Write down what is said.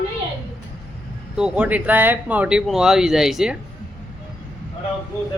તું ખોટી ટ્રાય આપમાં ટીપણું આવી જાય છે.